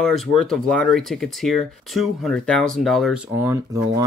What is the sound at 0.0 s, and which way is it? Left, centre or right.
Speech, centre.